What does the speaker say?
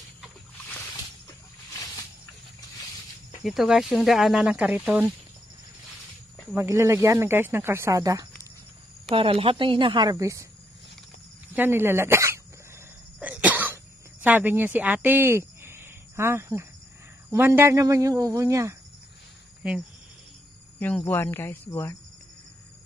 Dito guys yung daanan ng kariton. Maglalagyan ng guys ng karsada. Para lahat ng hina-harvest, dyan nilalagay. Sabi niya si ate, ha, umandar naman yung ubo niya. Yung buwan guys, buwan.